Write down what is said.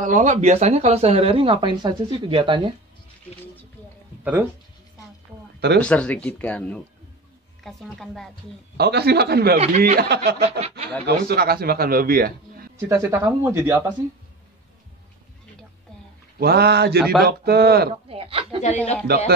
Lola biasanya kalau sehari-hari ngapain saja sih kegiatannya? Cuci piring. Terus? Sapu. Terus? Besar sedikit kan. Kasih makan babi. Oh, kasih makan babi. Kamu suka kasih makan babi ya? Iya. Cita-cita kamu mau jadi apa sih? Jadi dokter. Wah, jadi Apa? dokter. Jadi dokter. Dokter.